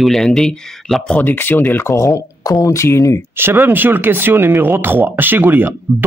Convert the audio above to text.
يولي عندي la production ديال ال courant continu. شباب، نمشيو لل question numéro 3. اش يقول لي؟